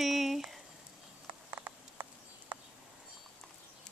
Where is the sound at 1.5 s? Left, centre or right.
Right.